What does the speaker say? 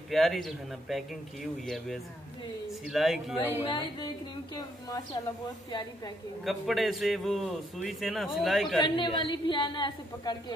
प्यारी जो है ना पैकिंग की हुई है, वैसे सिलाई किया हुआ है। मैं देख रही हूँ कि माशाल्लाह बहुत प्यारी पैकिंग, कपड़े से वो सुई से ना सिलाई पकड़ने वाली भी है ना, ऐसे पकड़ के।